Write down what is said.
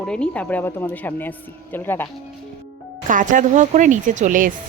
করে নিই, তারপরে আবার তোমাদের সামনে আসছি। চলো টাটা। কাঁচা ধোয়া করে নিচে চলে এসেছি।